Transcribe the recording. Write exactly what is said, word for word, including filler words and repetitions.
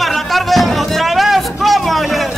La tarde otra vez como ayer.